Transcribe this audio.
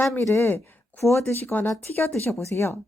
가자미를 구워 드시거나 튀겨 드셔보세요.